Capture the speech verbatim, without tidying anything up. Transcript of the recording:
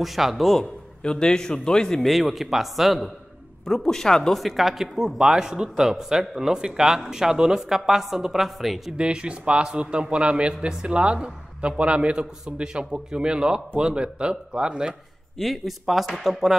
Puxador, eu deixo dois e meio aqui passando, para o puxador ficar aqui por baixo do tampo, certo? Para não ficar, o puxador não ficar passando para frente. E deixo o espaço do tamponamento desse lado. Tamponamento eu costumo deixar um pouquinho menor, quando é tampo, claro, né? E o espaço do tamponamento.